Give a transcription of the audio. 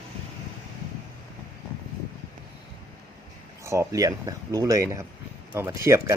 ขอบเหรียญนะรู้เลยนะครับ เอามาเทียบกัน